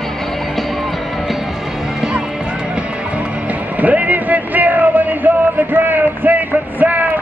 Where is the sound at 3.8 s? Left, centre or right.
Right.